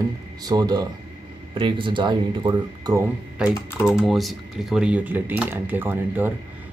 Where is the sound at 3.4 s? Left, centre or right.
Centre.